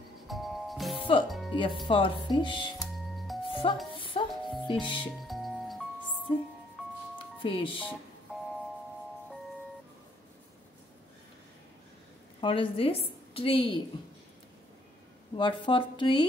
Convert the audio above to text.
F, F for fish. F, F, fish. See, fish. What is this? Tree. What for tree?